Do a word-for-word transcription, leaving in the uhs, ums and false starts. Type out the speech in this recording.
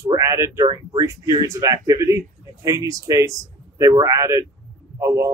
Were added during brief periods of activity. In Caney's case, they were added along.